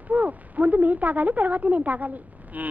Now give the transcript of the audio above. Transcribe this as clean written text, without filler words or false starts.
ముందు మీరు తాగాలి, తర్వాత నేను తాగాలి.